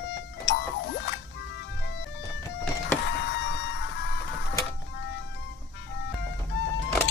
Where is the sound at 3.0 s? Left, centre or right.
Left.